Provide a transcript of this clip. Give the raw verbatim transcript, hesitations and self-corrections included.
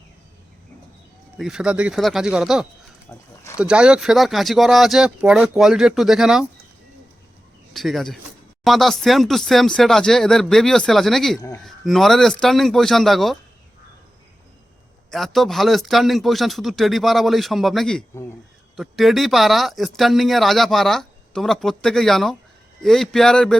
দেখি ফেদার, দেখি ফেদার কাঁচি করা তো। তো যাই হোক, ফেদার কাঁচি করা আছে, পরের কোয়ালিটি একটু দেখে নাও। ঠিক আছে, মাদা same to same set আছে, এদের বেবিও সেল আছে নাকি? নরের স্ট্যান্ডিং পজিশন দেখো, এত ভালো স্ট্যান্ডিং পজিশন শুধু টেডি পাড়া বলেই সম্ভব নাকি? তো টেডি পাড়া স্ট্যান্ডিংয়ে রাজা পাড়া, তোমরা প্রত্যেকেই জানো। এই পেয়ারের।